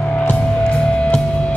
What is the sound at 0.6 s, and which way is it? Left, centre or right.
Music, centre.